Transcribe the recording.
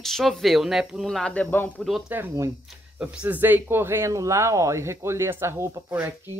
Choveu, né? Por um lado é bom, por outro é ruim. Eu precisei ir correndo lá, ó, e recolher essa roupa por aqui.